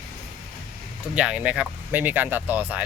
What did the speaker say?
ทุกอย่างเห็นไหมครับ ไม่มีการตัดต่อสาย